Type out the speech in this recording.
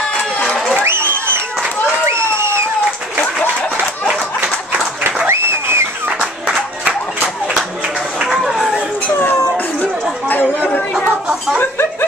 I love it.